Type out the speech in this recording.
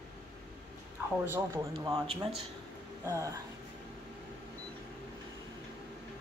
Horizontal enlargement.